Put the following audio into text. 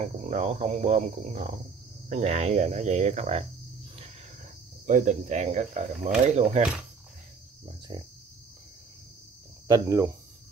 Cũng nổ, không bơm cũng nổ, nó nhạy rồi nó vậy các bạn. Với tình trạng rất là mới luôn ha, bạn xem tinh luôn.